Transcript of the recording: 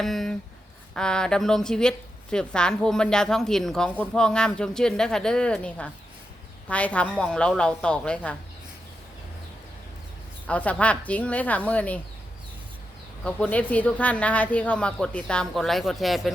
ดำรงชีวิตสืบสานภูมิปัญญาท้องถิ่นของคุณพ่อง่ามชมชื่นนะคะเด้อนี่ค่ะ ไทยทำหม่องเราตอกเลยค่ะ เอาสภาพจริงเลยค่ะเมื่อนี้ ขอบคุณ FC ทุกท่านนะคะ ที่เข้ามากดติดตามกดไลค์กดแชร์เป็น